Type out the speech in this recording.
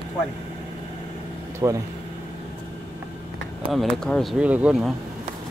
20. 20. I mean, the car is really good, man.